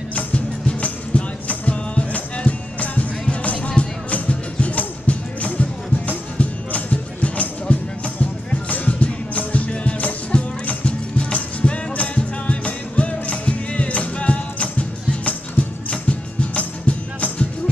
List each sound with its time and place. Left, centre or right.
0.1 s music: left